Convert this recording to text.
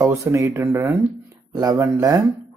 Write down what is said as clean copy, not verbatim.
1811இல்.